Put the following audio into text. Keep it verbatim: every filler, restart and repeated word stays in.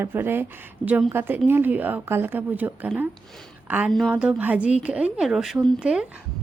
ᱛᱟᱨᱯᱚᱨᱮ ᱡᱚᱢ ᱠᱟᱛᱮ ᱧᱮᱞ ᱦᱩᱭᱩᱜᱼᱟ ᱚᱠᱟ ᱞᱮᱠᱟ ᱵᱩᱡᱷᱟᱹᱜ ᱠᱟᱱᱟ᱾ ᱟᱨ ᱱᱚᱣᱟ ᱫᱚ ᱵᱷᱟᱹᱡᱤ ᱠᱟᱜ ᱟᱹᱧ ᱨᱚᱥᱩᱱ ᱛᱮ᱾